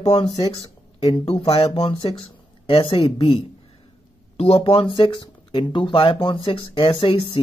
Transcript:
Upon 6 into 5 upon 6, ऐसे ही B 2 upon 6 into 5 upon 6, ऐसे ही C।